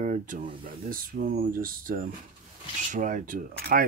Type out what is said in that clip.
Don't worry about this one. Let me just try to hide.